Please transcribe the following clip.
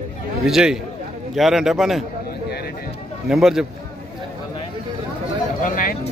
Vijay guarantee పని? Number చెప్పు.